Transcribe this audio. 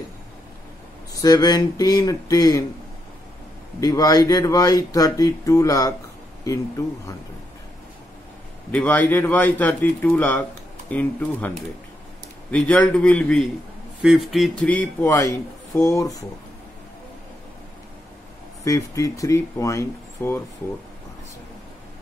1710 divided by 32 lakh into 100, divided by 32 lakh into 100. Result will be 53.44, 53.44%.